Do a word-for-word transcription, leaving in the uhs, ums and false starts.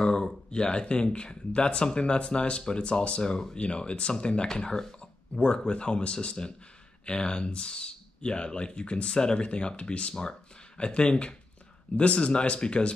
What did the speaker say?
Yeah, I think that's something that's nice, but it's also, you know, it's something that can hurt, work with Home Assistant. And yeah, like you can set everything up to be smart. I think this is nice because